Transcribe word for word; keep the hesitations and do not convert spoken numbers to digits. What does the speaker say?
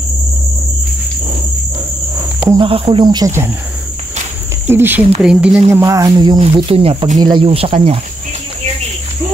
Kung nakakulong siya dyan, hindi siyempre hindi na niya maano yung buto niya pag nilayo sa kanya.